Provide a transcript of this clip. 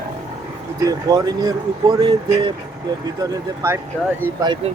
যে বোরিংয়ের উপরে যে ভিতরে যে পাইপটা, এই পাইপের।